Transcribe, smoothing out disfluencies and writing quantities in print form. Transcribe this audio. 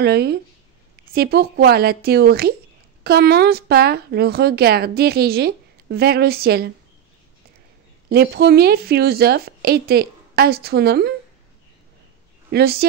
L'œil. C'est pourquoi la théorie commence par le regard dirigé vers le ciel. Les premiers philosophes étaient astronomes. Le ciel.